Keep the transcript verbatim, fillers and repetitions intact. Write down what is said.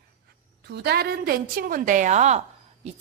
두 달은 된 친구인데요. 이